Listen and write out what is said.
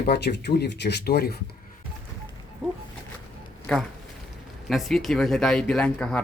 Бачив тюлів чи шторів. Ух. Така на світлі виглядає біленька гарна.